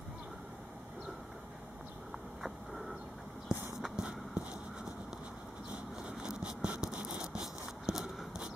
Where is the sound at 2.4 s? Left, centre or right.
Centre.